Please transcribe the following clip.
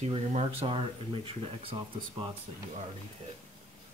See where your marks are and make sure to X off the spots that you already hit.